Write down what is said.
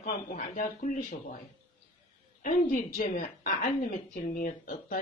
وأعداد كلش هواية. عندي الجمع أعلم التلميذ.